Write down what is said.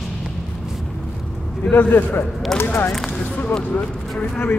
He does this, right? Every time, his footwork's good. Every time he